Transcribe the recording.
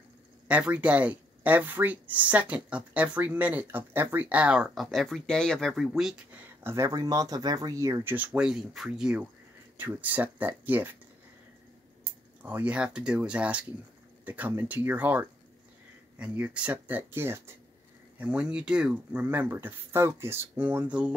Every day, every second of every minute of every hour of every day of every week of every month of every year, just waiting for you to accept that gift. All you have to do is ask Him to come into your heart, and you accept that gift. And when you do, remember to focus on the Lord.